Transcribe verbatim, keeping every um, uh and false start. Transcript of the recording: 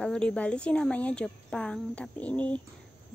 Kalau di Bali sih namanya Jepang, tapi ini.